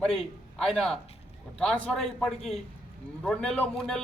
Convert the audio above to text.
మరి ఆయన ట్రాన్స్ఫర్ అయ్యి ఇప్పటికీ 2 నెలలు 3 నెలలు.